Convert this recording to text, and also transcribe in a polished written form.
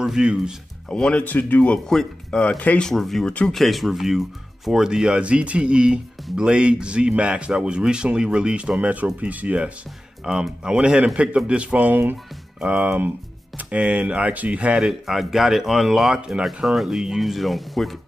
Reviews. I wanted to do a quick case review or two case review for the ZTE Blade Z Max that was recently released on MetroPCS. I went ahead and picked up this phone, and I actually had it, I got it unlocked, and I currently use it on quick